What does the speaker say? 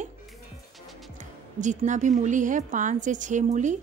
जितना भी मूली है, 5 से 6 मूली।